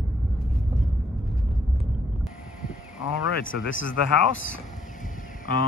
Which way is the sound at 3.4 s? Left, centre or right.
Left.